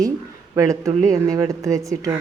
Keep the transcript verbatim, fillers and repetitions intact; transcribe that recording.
വെളുത്തുള്ളി എന്നിവ എടുത്ത് വെച്ചിട്ടുണ്ട്.